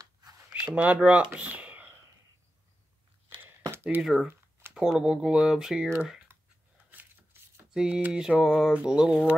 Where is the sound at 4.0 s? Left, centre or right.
Centre.